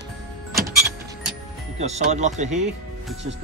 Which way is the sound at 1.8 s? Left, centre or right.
Centre.